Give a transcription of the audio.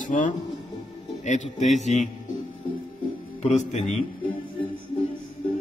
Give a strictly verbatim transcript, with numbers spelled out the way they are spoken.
Ето тези пръстени.